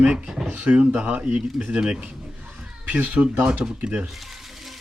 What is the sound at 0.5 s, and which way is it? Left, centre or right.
Speech, right.